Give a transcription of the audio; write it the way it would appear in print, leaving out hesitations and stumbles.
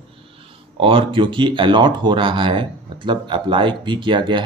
और क्योंकि अलॉट हो रहा है, मतलब अप्लाई भी किया गया।